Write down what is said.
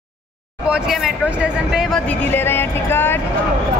पहुंच गए metro station पे, वो दीदी ले रहे हैं टिकट।